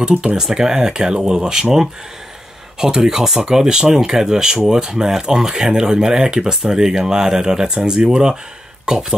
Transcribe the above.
Tudtam, hogy ezt nekem el kell olvasnom. Hatodik haszakad, és nagyon kedves volt, mert annak ellenére, hogy már elképesztően régen vár erre a recenzióra, kaptam.